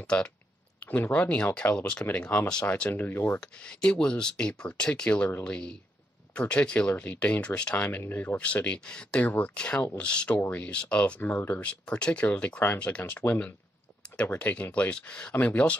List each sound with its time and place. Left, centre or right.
0.0 s speech: centre
0.8 s speech: left
3.3 s speech: centre
8.5 s speech: centre